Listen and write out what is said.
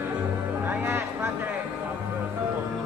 Daj, Patryk!